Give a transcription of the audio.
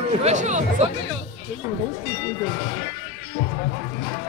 Weißt du, sag ich ja.